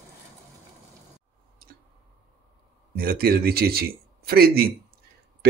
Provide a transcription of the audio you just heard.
Nell'attesa dei ceci freddi.